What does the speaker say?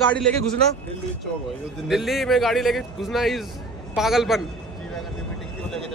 गाड़ी लेके घुसना, दिल्ली में गाड़ी लेके घुसना इज पागलपन।